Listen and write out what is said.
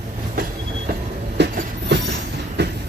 (no speech)